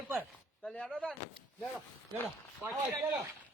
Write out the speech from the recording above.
પર. તો લેડો તાન. લેડો લેડો. પછી લેડો.